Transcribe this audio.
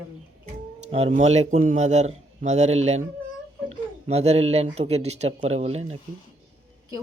আর মলে কোন মাদারের ল্যান্ড তোকে ডিস্টার্ব করে বলে নাকি? কেউ।